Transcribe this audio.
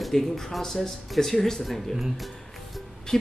Digging process, because here's the thing, dude.